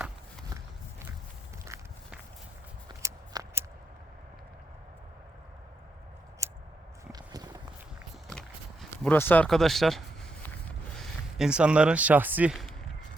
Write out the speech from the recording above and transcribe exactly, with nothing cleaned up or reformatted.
Burası arkadaşlar insanların şahsi.